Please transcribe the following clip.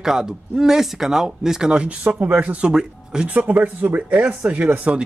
Nesse canal a gente só conversa sobre essa geração de